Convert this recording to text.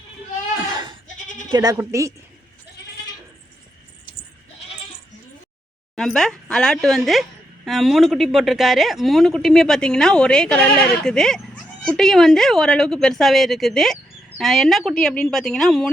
கெடா குட்டி. நம்ம அலாட்டு வந்து 3 குட்டி போட்டிருக்காரு. 3 குட்டியுமே பார்த்தீங்கன்னா ஒரே கலரில் இருக்குது. குட்டியும் வந்து ஓரளவுக்கு பெருசாகவே இருக்குது. என்ன குட்டி அப்படின்னு பார்த்தீங்கன்னா 3.